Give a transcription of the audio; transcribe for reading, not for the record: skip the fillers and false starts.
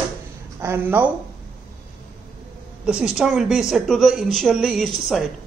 And now the system will be set to the initially east side.